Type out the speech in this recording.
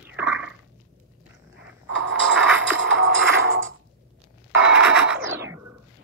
(no speech)